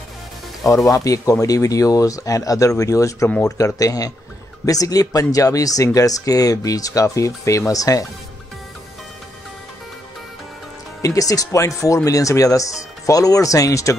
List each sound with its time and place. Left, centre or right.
0.8 s speech: centre
11.0 s speech: centre